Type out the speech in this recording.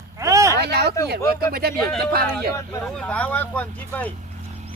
હા. ઓય લાવો કે યાર, ઓય કે બધા બેસતે ફાવે યાર. એવું ના હોય કોનજીભાઈ.